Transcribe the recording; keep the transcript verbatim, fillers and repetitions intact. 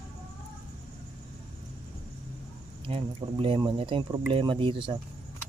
Ayan, problema niya. Ito yung problema dito sa